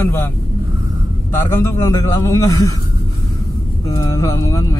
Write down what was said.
Bang. Tarkam tuh pulang dari Lamongan. Lamongan.